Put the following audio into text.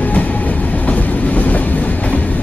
(no speech)